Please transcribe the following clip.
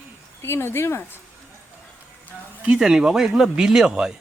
এটা কি নদীর মাছ? কি জানি বাবা, এগুলো বিলে হয়।